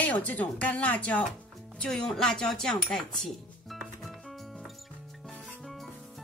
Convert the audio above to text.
没有这种干辣椒，就用辣椒酱代替。